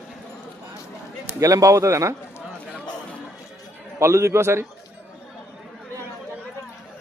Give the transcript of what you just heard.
గెలం బాగుతుందనా? పళ్ళు చూపి ఒకసారి.